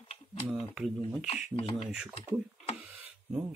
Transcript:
Надо придумать, не знаю еще какой. Но